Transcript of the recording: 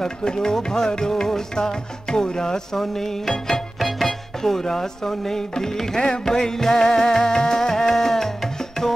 ककरो भरोसा। कोरा सोने दी है बैला।